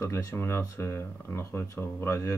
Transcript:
Для симуляции находится в Розетте.